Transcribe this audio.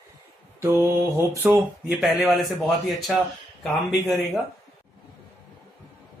तो hope so ये पहले वाले से बहुत ही अच्छा काम भी करेगा।